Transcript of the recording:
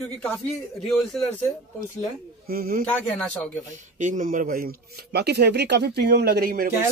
क्योंकि काफी री होलसेलर से तो इसलिए क्या कहना चाहोगे भाई? एक नंबर भाई। बाकी फैब्रिक काफी प्रीमियम लग रही है मेरे को।